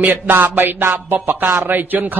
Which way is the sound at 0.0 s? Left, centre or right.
Right.